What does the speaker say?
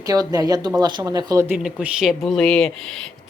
Таке одне. Я думала, що в мене в холодильнику ще були.